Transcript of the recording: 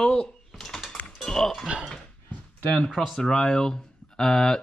Up, down across the rail.